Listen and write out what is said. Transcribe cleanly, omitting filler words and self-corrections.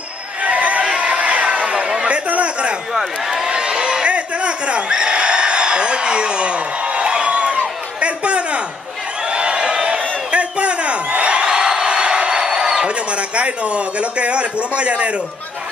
Esta lacra. Esta lacra. Coño. El pana. El pana. Coño, Maracay no, que es lo que vale, puro magallanero.